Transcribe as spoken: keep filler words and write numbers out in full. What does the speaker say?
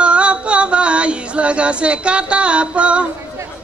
Pova izlaga se katapo.